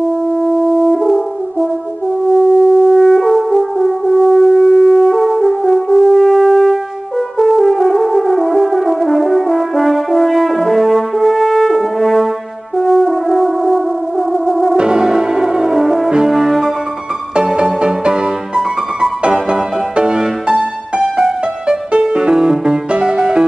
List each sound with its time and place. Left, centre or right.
0.3 s french horn: centre
14.8 s music: centre
17.6 s music: right